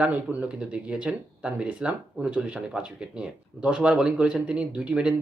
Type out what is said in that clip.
নৈপুণ্য কিন্তু দেখিয়েছেন তানভীর ইসলাম 39 রানে 5 উইকেট নিয়ে। 10 ওভার বোলিং করেছেন তিনি, 2টি মেডেন।